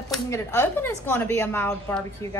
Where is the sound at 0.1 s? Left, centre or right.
Centre.